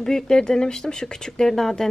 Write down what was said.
Büyükleri denemiştim. Şu küçükleri daha denemedim.